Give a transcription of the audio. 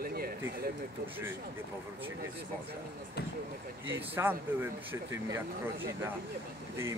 Tych, którzy nie powrócili z morza. I sam byłem przy tym, jak rodzina, gdy im